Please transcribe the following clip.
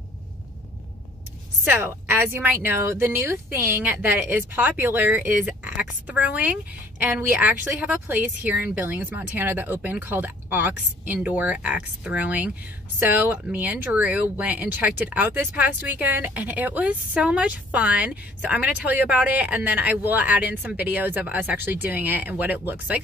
So, as you might know, the new thing that is popular is axe throwing, and we actually have a place here in Billings, Montana that opened called Ox Indoor Axe Throwing. So me and Drew went and checked it out this past weekend, and it was so much fun. So I'm going to tell you about it, and then I will add in some videos of us actually doing it and what it looks like.